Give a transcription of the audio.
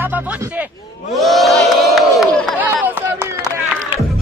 Você.